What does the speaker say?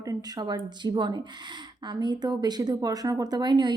সবার জীবনে। আমি তো বেশি দূর পড়াশোনা করতে পারিনি, ওই।